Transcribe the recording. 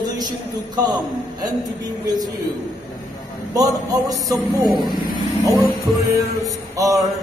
Position to come and to be with you. But our support, our prayers are.